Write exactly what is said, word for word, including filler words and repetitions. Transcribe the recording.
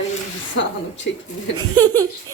Nisa Hanım çekimleri.